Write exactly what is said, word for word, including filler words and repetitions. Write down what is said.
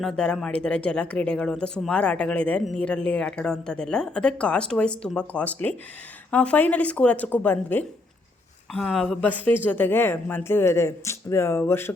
ಜೀರ್ಣೋದ್ಧಾರ ಮಾಡಿದ್ದಾರೆ. ಜಲಕ್ರೀಡೆಗಳು ಅಂತ ಸುಮಾರು ಆಟಗಳಿದೆ, ನೀರಲ್ಲಿ ಆಟ ಆಡೋವಂಥದ್ದೆಲ್ಲ. ಅದೇ ಕಾಸ್ಟ್ ವೈಸ್ ತುಂಬ costly. Finally school ಹತ್ರಕ್ಕೂ ಬಂದ್ವಿ. ಬಸ್ ಫೀಸ್ ಜೊತೆಗೆ ಮಂತ್ಲಿ ಅದೇ ವರ್ಷಕ್ಕೆ.